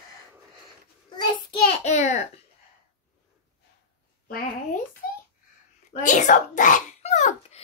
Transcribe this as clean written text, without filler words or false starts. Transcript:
Let's get him. Where is he? He's up there. Look.